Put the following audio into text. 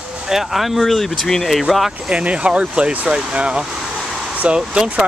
I'm really between a rock and a hard place right now. So don't try.